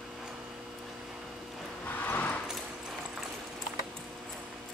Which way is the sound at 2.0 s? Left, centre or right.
Left.